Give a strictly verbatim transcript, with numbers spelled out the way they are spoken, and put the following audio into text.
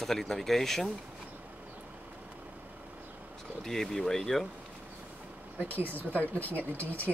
Satellite navigation. It's got a D A B radio. Cases without looking at the detail.